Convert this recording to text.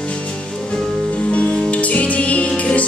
Tu dis que